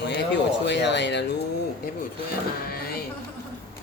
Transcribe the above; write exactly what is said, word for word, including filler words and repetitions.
ให้พี่โอช่วยอะไรล่ะลูกให้พี่โอช่วยอะไร